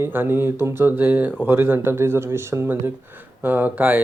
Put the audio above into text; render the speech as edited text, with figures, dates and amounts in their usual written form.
आणि तुमचं जे हॉरिझॉन्टल रिझर्वेशन म्हणजे काय?